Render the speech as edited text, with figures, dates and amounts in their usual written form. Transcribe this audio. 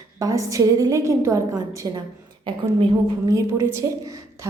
বাস ছেড়ে দিলে কিন্তু আর কাঁদছে না। এখন মেহু ঘুমিয়ে পড়েছে।